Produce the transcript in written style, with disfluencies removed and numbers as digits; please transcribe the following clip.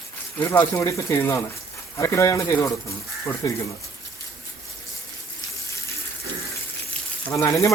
ഒരു പ്രാവശ്യം കൂടി ഇപ്പോൾ ചെയ്യുന്നതാണ്. 1/2 കിലോയാണ് ചെയ്ത് കൊടുത്തിരിക്കുന്നത്. അപ്പം നനഞ്ഞ.